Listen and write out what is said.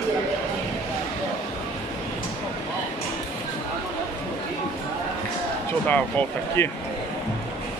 Deixa eu dar uma volta aqui.